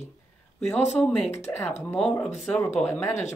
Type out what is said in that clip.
We also make the app more observable and manageable.